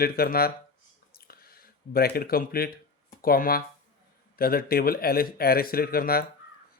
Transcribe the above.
Select करणार, bracket complete, comma, त्यानंतर table array select करणार.